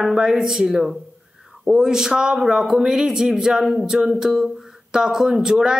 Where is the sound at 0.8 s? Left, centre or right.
Centre.